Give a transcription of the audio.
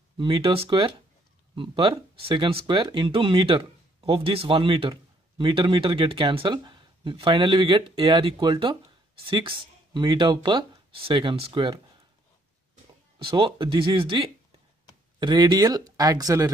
Meter square per second square into meter of this 1 meter. Meter meter get cancelled. Finally we get AR equal to 6 meter per second square. So this is the radial acceleration.